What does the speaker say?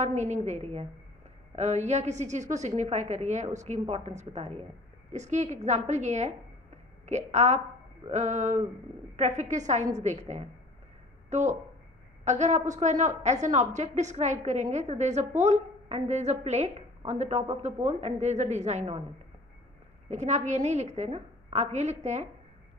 और मीनिंग दे रही है या किसी चीज़ को सिग्निफाई कर रही है, उसकी इम्पोर्टेंस बता रही है। इसकी एक एग्जांपल ये है कि आप ट्रैफिक के साइंस देखते हैं, तो अगर आप उसको as an object describe करेंगे तो there is a pole and there is a plate on the top of the pole and there is a design on it। लेकिन आप ये नहीं लिखते ना, आप ये लिखते हैं।